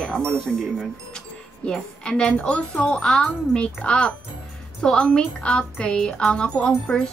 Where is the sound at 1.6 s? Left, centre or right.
Centre.